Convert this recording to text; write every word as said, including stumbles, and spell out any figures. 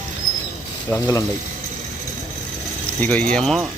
రంగులు ఉన్నాయి. ఇక ఇవేమో.